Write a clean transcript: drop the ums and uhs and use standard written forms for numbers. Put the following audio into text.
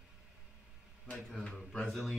Like a Brazilian.